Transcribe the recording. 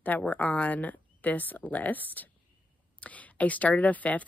that were on this list. I started a fifth.